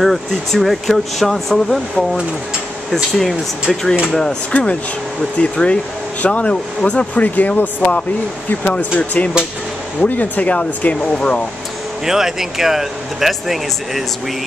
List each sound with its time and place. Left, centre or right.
0.0 s speech: centre
4.5 s speech: left
12.0 s speech: centre